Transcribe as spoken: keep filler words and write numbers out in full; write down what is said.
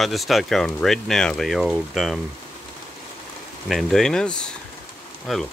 I just start going red now, the old um, Nandinas. They look